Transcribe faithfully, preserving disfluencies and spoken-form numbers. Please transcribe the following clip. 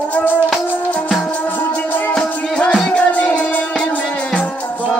गुजरे की हर गली में।